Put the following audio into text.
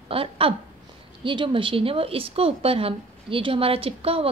और अब ये जो मशीन है वो इसको ऊपर हम ये जो हमारा चिपका हुआ।